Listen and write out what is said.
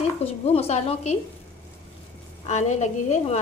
खुशबू मसालों की आने लगी है।